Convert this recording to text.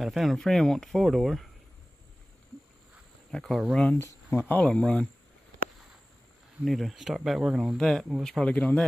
Got a family friend want the four-door. That car runs. Well, all of them run. I need to start back working on that. We'll probably get on that.